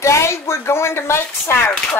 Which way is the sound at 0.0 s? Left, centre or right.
Left.